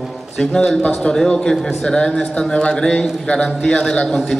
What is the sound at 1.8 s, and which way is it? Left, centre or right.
A man's voice, centre.